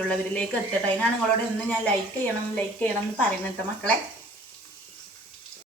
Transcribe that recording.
ഉള്ളവരിലേക്ക് എത്തട്ടെ. അതിനാണ് നിങ്ങളോട് എന്ന് ഞാൻ ലൈക്ക് ചെയ്യണം, ലൈക്ക് ചെയ്യണം എന്ന് പറയുന്നത് കേട്ടോ മക്കളെ.